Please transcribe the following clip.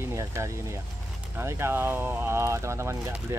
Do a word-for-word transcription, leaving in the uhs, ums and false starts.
Ini harga hari ini ya. Nanti kalau teman-teman uh, nggak beli.